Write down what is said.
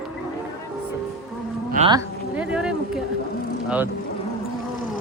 ಹಾಂ. ಮನೆ ದೇವರೇ ಮುಖ್ಯ. ಹೌದು.